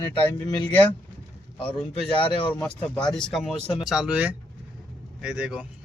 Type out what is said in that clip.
Time भी mill गया और room पे जा रहे हैं और मस्त बारिश का मौसम चालू है। ये देखो।